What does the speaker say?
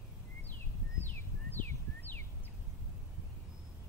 (no speech)